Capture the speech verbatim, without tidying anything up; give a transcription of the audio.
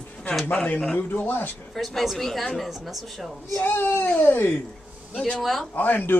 Changed my name and moved to Alaska. First place we come is Muscle Shoals. Yay! You doing well? I am doing.